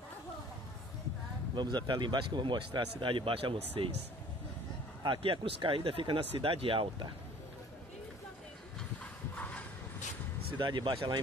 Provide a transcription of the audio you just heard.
Vamos até ali embaixo que eu vou mostrar a Cidade Baixa a vocês. Aqui a Cruz Caída fica na Cidade Alta. Cidade Baixa lá.